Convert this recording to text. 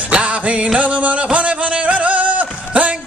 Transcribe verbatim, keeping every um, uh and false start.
Life ain't nothing but a funny, funny riddle. Thank